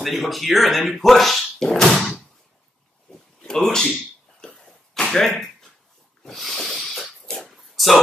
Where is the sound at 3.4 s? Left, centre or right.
Centre.